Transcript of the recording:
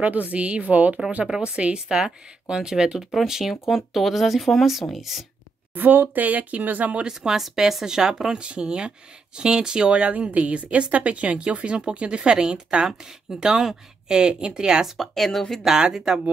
Produzir e volto pra mostrar pra vocês, tá? Quando tiver tudo prontinho, com todas as informações. Voltei aqui, meus amores, com as peças já prontinha. Gente, olha a lindeza. Esse tapetinho aqui eu fiz um pouquinho diferente, tá? Então, entre aspas, é novidade, tá bom?